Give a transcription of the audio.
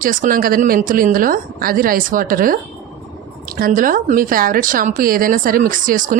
చేసుకున్నాం కదండి మెంతులు ఇందులో, అది రైస్ వాటర్. అందులో మీ ఫేవరెట్ షాంపూ ఏదైనా సరే మిక్స్ చేసుకుని.